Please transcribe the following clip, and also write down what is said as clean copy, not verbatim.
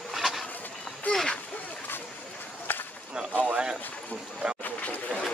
អូអញ។